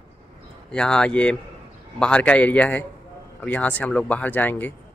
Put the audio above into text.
यहाँ ये बाहर का एरिया है, अब यहाँ से हम लोग बाहर जाएंगे।